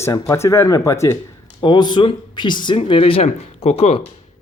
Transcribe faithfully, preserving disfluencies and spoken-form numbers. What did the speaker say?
Sen pati verme pati. Olsun pişsin vereceğim. Koko.